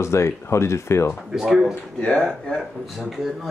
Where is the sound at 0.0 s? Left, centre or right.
Left.